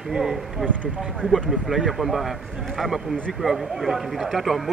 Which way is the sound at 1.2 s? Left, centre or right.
Right.